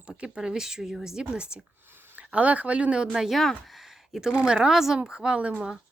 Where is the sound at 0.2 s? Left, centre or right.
Centre.